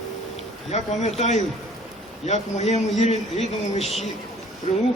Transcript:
Я пам'ятаю, як в моєму рідному місті Прилуки.